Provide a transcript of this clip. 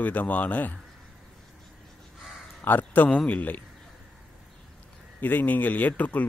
விதமான அர்த்தமும் இல்லை. இதை நீங்கள் ஏற்றுக்கொள்.